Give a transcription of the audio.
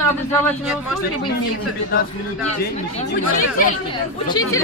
Образовательные услуги вы имеете в виду? 15 минут в день мы сидим. Учитель.